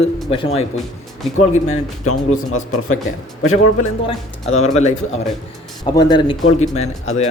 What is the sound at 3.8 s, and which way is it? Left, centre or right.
Speech, left.